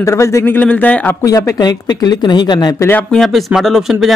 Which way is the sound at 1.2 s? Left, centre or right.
Left.